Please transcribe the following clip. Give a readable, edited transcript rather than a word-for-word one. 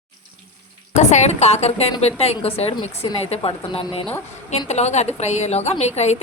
ఒక సైడ్ కాకరకాయని పెట్టా, ఇంకో సైడ్ మిక్సీని అయితే పడుతున్నాను నేను. ఇంతలోగా అది ఫ్రై అయ్యేలోగా మీకు అయితే.